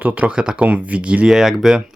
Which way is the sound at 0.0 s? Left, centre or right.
Right.